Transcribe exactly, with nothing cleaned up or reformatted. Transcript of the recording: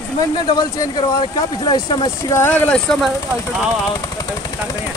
इसमें इनने double change करवा रखा, पिछला हिस्सा मैसी का है, अगला हिस्सा। आओ आओ।